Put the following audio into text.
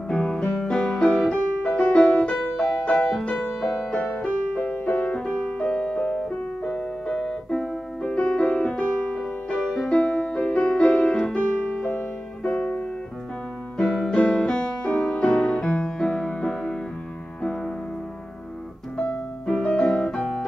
(no speech)